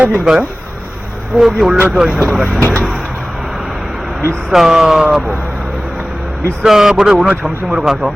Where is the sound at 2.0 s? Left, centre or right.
Centre.